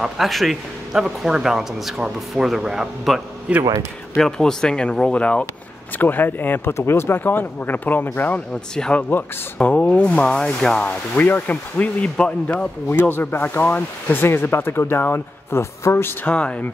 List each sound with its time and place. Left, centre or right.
0.0 s speech: centre
4.2 s speech: centre
5.9 s speech: left
8.7 s speech: centre
10.9 s speech: left
12.9 s speech: left
16.3 s speech: centre